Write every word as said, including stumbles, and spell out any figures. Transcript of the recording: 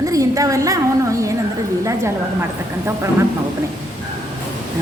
ಅಂದರೆ ಇಂಥವೆಲ್ಲ ಅವನು ಏನಂದರೆ ಲೀಲಾಜಾಲವಾಗಿ ಮಾಡ್ತಕ್ಕಂಥ ಪರಮಾತ್ಮ ಒಬ್ಬನೇ.